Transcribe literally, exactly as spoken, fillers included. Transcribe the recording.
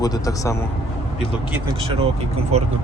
Буде так само підлокітник широкий, комфортно.